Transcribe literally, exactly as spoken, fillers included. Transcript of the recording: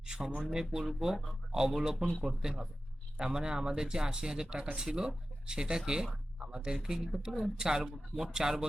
সমন্বয়পূর্বক অবলোপন করতে হবে। তার মানে আমাদের যে আশি হাজার টাকা ছিল সেটাকে আমাদেরকে কী করতে হবে, চার মোট চার।